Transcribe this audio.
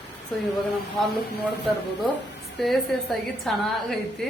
So ಇವಾಗ ನಮ್ಮ ಹಾಲ್ look ನೋಡ್ತಾ ಇರ್ಬೋದು, ಸ್ಪೇಸಿಯಸ್ ಆಗಿ ಚೆನ್ನಾಗೈತಿ.